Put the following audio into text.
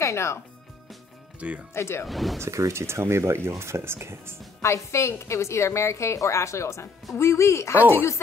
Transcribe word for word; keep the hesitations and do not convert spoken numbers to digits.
I know. Do you? I do. So Karrueche, tell me about your first kiss. I think it was either Mary-Kate or Ashley Olsen. Oui, oui. How Oh. do you say?